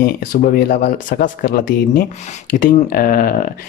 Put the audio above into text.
සුබ වේලාවල් සකස් කරලා තියෙන්නේ. ඉතින්.